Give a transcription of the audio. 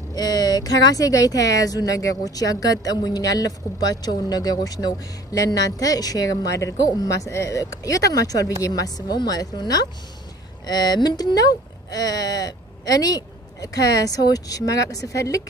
ከራሴ ጋር የተያያዙ ነገሮች፣ ያጋጠሙኝን ያለፍኩባቸውን ነገሮች ነው ለእናንተ share የማደርገው፣ ይጠቅማችኋል ብዬ የማስበው ማለት ነው። እና ምንድነው፣ እኔ ከሰዎች መራቅ ስፈልግ